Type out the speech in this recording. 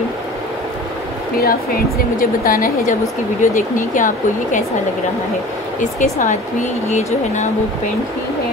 फिर आप फ्रेंड्स ने मुझे बताना है जब उसकी वीडियो देखनी है कि आपको ये कैसा लग रहा है। इसके साथ भी ये जो है ना वो पेंट ही है।